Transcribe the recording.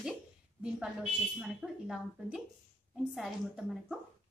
దీని పళ్ళు వచ్చేసి మనకు ఇలా ఉంటుంది. అండ్ శారీ మొత్తం మనకు